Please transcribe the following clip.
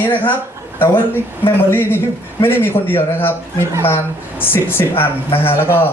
นี้นะครับ แต่ว่า memory นี่ไม่ได้มีคนเดียวนะครับ มีประมาณ 10 อันนะฮะแล้วก็